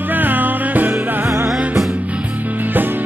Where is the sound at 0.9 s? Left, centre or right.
Right.